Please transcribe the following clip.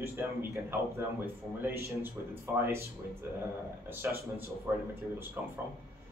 Use them, we can help them with formulations, with advice, with assessments of where the materials come from.